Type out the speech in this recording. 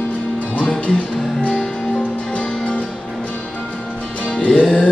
I wanna get back. Yeah.